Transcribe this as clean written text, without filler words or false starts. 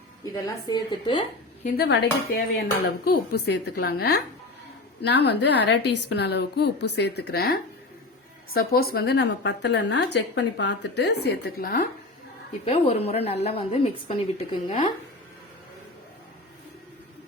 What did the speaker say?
இதெல்லாம் சேர்த்துட்டு இந்த வடைக்கு தேவையான அளவுக்கு உப்பு சேர்த்துக்கலாங்க. நான் வந்து அரை டீஸ்பூன் அளவுக்கு உப்பு சேர்த்துக்கிறேன். சப்போஸ் வந்து நம்ம பத்தலைன்னா செக் பண்ணி பார்த்துட்டு சேர்த்துக்கலாம். இப்போ ஒரு முறை நல்லா வந்து மிக்ஸ் பண்ணி விட்டுக்குங்க.